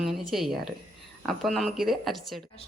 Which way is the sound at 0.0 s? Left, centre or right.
Centre.